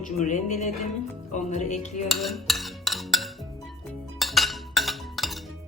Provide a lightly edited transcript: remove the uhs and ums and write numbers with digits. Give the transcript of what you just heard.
Havucumu rendeledim. Onları ekliyorum.